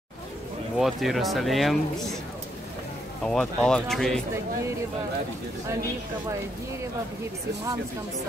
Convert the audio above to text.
Вот Иерусалим, а вот olive tree. Дерево, оливковое дерево в Гефсиманском.